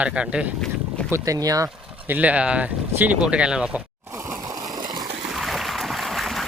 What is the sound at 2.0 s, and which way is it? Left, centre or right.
Speech, right.